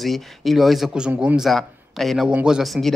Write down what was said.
Ili waweze kuzungumza na uongozi wa Singida.